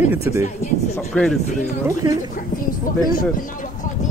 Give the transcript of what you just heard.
Today. It's upgraded today, man. Okay. Makes sense.